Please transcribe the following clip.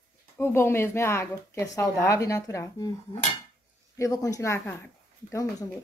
O bom mesmo é a água, que é saudável e natural. Eu vou continuar com a água. Então, meus amores.